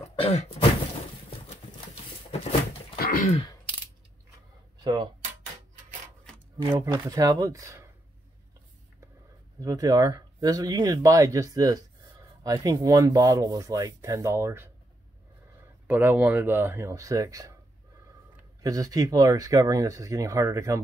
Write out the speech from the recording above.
So let me open up the tablets. This is what they are. This, you can just buy just this. I think one bottle was like $10, but I wanted six, because as people are discovering this is getting harder to come